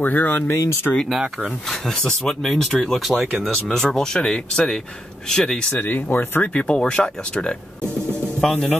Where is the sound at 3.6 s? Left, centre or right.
Centre.